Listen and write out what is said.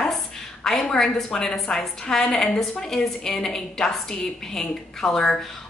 I am wearing this one in a size 10, and this one is in a dusty pink color.